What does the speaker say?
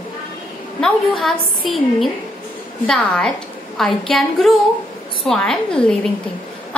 Now you have seen that I can grow, so I am living thing.